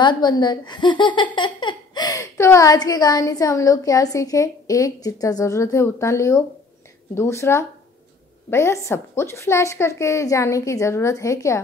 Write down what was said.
बंदर। तो आज की कहानी से हम लोग क्या सीखे? एक, जितना ज़रूरत है उतना लियो। दूसरा, भैया सब कुछ फ्लैश करके जाने की ज़रूरत है क्या?